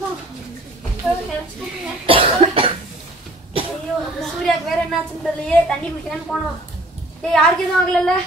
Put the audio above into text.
ஐயோ, சூர்யாக்கு வேற என்னாச்சுன்னு தெரியலையே. தண்ணி குடிக்கலான்னு போனோம். டேய், யாருக்கு எதுவும் ஆகலல்ல?